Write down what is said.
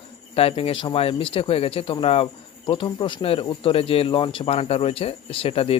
টাইপিংয়ের সময় মিস্টেক হয়ে গেছে, তোমরা প্রথম প্রশ্নের উত্তরে যে লঞ্চ বানানটা রয়েছে সেটা দিয়ে।